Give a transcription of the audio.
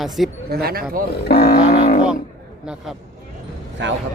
50นะครับสถานะท้องนะครับ สาวครับ